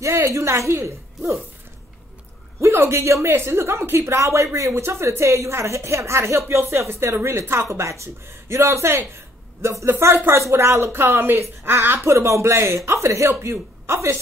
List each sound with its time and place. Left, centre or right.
0.0 s speech: right
2.6 s speech: right
4.2 s speech: right
6.8 s a woman's voice: right